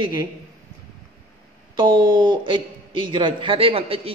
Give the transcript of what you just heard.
គេតូ x y ហេតុអីបាន x?